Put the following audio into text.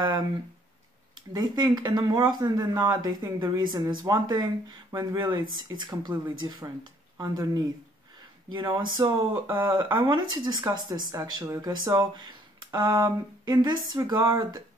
They think, and more often than not, they think the reason is one thing when really it's completely different underneath. And so I wanted to discuss this actually. Okay, so in this regard,